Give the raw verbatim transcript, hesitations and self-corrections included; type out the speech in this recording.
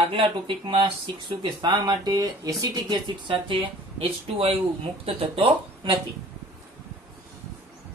આગલા ટોપિકમાં શીખશું કે શા માટે એસિટિક એસિડ સાથે એચ ટુ વાયુ મુક્ત થતો નથી.